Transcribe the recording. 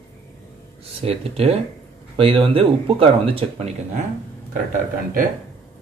சேர்த்துட்டு இப்போ இதை வந்து உப்பு காரம் வந்து செக் பண்ணிக்கோங்க, கரெக்டாக இருக்கான்ட்டு.